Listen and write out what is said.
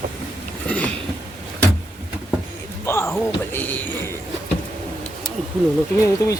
বাহুবলী। হলো তুমি তুমি।